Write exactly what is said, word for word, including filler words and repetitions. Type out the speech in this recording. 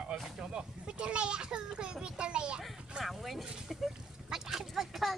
ឲ្យវាចុះមក វាធ្លាក់វាធ្លាក់ មកវិញ បាក់បាក់។